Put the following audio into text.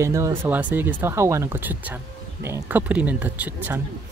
넣어서 와서 여기서 하고 가는 거 추천. 네, 커플이면 더 추천.